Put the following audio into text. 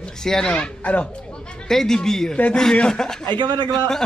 Si ano? Ano? Teddy Bear. Teddy bear. Ay, ka ba nagawa?